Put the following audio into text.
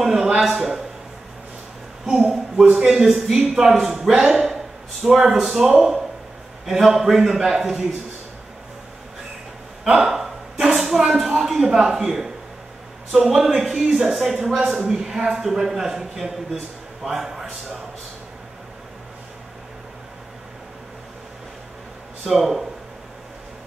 In Alaska who was in this deep darkness, read Story of a Soul, and helped bring them back to Jesus. Huh? That's what I'm talking about here. So one of the keys that Saint Teresa, we have to recognize we can't do this by ourselves. So